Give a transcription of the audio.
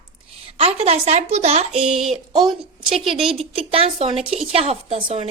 Arkadaşlar bu da o çekirdeği diktikten sonraki 2 hafta sonra.